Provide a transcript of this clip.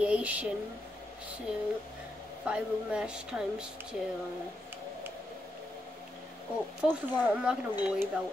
Aviation suit, Fibremesh times 2. Well, first of all, I'm not going to worry about